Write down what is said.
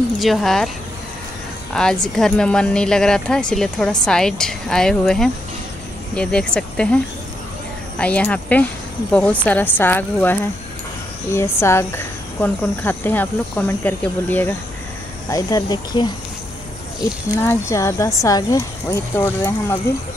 जोहार। आज घर में मन नहीं लग रहा था, इसलिए थोड़ा साइड आए हुए हैं। ये देख सकते हैं, और यहाँ पे बहुत सारा साग हुआ है। ये साग कौन कौन खाते हैं आप लोग कमेंट करके बोलिएगा। और इधर देखिए इतना ज़्यादा साग है, वही तोड़ रहे हैं हम अभी।